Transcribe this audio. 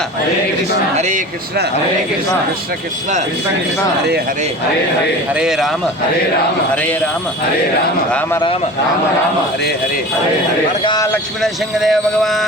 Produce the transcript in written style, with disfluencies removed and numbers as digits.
Hare Krishna Hare Krishna Hare Krishna Krishna Krishna Krishna Krishna Hare Hare Hare Hare Hare Rama Hare Rama Hare Rama Hare Rama Rama Rama Rama Rama Hare Hare Hare Hare. Panakala Lakshmi Narasimhadeva Bhagavan.